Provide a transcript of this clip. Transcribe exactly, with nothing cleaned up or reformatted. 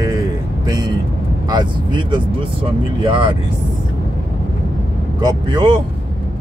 Tem as vidas dos familiares. Copiou?